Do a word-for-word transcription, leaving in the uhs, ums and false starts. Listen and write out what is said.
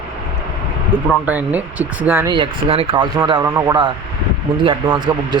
ఇప్పుడు ఉంటాయండి. చిక్స్ కానీ ఎగ్స్ కానీ కావాల్సిన వారు ఎవరన్నా కూడా ముందుగా అడ్వాన్స్గా బుక్.